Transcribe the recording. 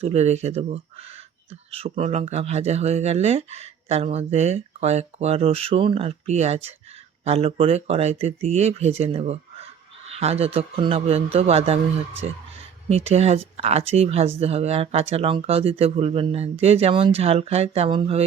তুলে রেখে দেবো। শুকনো লঙ্কা ভাজা হয়ে গেলে তার মধ্যে কয়েক কোয়া রসুন আর পেঁয়াজ ভালো করে কড়াইতে দিয়ে ভেজে নেব, যতক্ষণ না পর্যন্ত বাদামি হচ্ছে। মিঠে আঁচেই ভাজতে হবে। আর কাঁচা লঙ্কাও দিতে ভুলবেন না। যে যেমন ঝাল খায় তেমনভাবে।